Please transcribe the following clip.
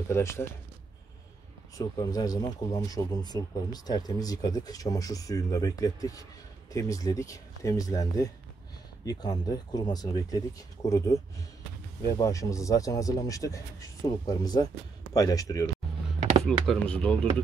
Arkadaşlar, suluklarımızı her zaman kullanmış olduğumuz suluklarımızı tertemiz yıkadık. Çamaşır suyunda beklettik. Temizledik. Temizlendi. Yıkandı. Kurumasını bekledik. Kurudu. Ve bağışımızı zaten hazırlamıştık. Suluklarımıza paylaştırıyoruz. Suluklarımızı doldurduk.